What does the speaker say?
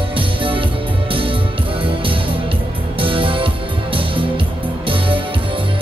(no speech)